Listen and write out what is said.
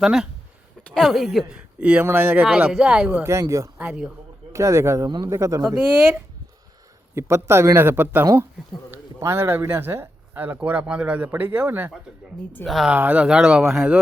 તને? ક્યાં વહી ગયો? એ હમણાં અહીંયા કંઈક ઓલા આ રહ્યો, જો આવ્યો. ક્યાં ગયો? આ રહ્યો. ક્યાં દેખાતો? મને દેખાતો નથી. કબીર. એ પત્તા વીણ્યા છે, પત્તા. હું પાંદડા વીણ્યા છે, એટલે કોરા પાંદડા જે પડી ગયા હોય ને. નીચે. હા, જો ઝાડવા વાહે જો.